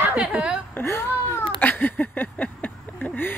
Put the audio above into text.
Hope.